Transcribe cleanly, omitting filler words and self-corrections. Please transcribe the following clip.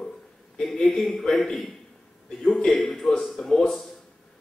In 1820, the UK, which was the most